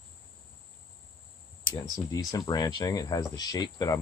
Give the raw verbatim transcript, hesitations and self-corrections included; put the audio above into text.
Getting some decent branching. It has the shape that I'm